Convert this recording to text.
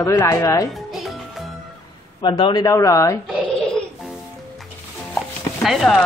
Tôi lại vậy. Bạn Tôm đi đâu rồi? Thấy rồi.